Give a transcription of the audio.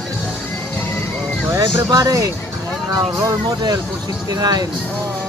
So everybody, I'm now role model for 69.